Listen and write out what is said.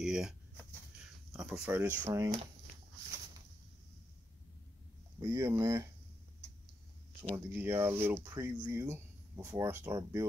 Yeah, I prefer this frame. But yeah, man, just wanted to give y'all a little preview before I start building.